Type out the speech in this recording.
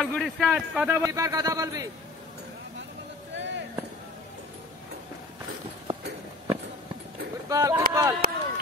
Good start. কথা বলবি, কথা বলবি। Good ball, good ball.